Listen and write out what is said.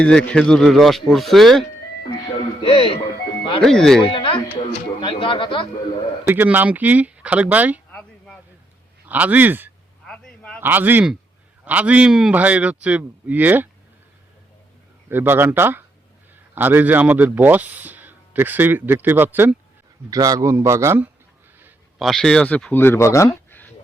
এই যে খেজুরের রস পড়ছে, এই যে মালিকের নাম কি খালেক ভাই? আজিজ, আজিম, আজিম ভাইয়ের হচ্ছে ইয়ে এই বাগানটা। আর এই যে আমাদের বস, দেখতেই পাচ্ছেন ড্রাগন বাগান, পাশেই আছে ফুলের বাগান।